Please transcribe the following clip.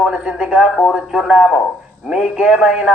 కోరుచున్నాము. మీకేమైనా.